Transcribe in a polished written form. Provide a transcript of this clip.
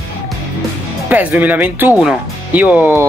PES 2021, io